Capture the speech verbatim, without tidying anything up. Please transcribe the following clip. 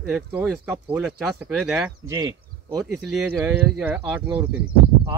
एक तो इसका फूल अच्छा सफ़ेद है जी, और इसलिए जो है ये जो है आठ नौ रुपये।